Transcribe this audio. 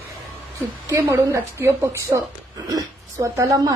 जितके म्हणून राजकीय पक्ष स्वतःला.